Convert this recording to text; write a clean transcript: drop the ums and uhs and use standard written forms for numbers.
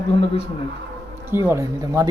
1 ঘন্টা 20 মিনিট। কি বলেন, এটা মাদি?